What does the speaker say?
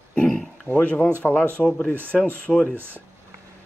Hoje vamos falar sobre sensores.